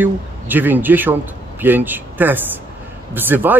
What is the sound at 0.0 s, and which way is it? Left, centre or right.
Speech, centre.